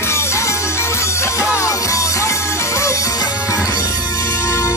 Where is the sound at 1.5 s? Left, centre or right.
Left.